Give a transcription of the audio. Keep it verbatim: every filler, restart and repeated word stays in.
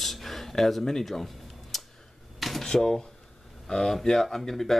As a mini drone. So, uh, yeah, I'm gonna be back.